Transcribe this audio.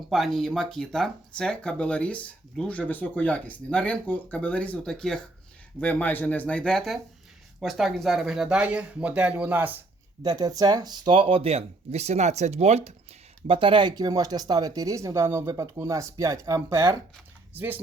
Компанії Makita. Це кабелоріз дуже високоякісний. На ринку кабелорізів таких ви майже не знайдете. Ось так він зараз виглядає. Модель у нас DTC 101, 18 вольт. Батарейки ви можете ставити різні, в даному випадку у нас 5 ампер. Звісно,